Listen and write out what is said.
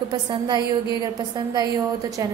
पसंद आई होगी। अगर पसंद आई हो तो चैनल।